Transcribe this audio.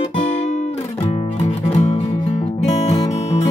(no speech)